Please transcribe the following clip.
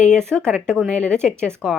Layers కరెక్ట్గా ఉన్నాయో లేదో చెక్ చేసుకోవాలి.